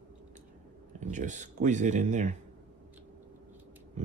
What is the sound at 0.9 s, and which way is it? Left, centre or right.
Speech, centre.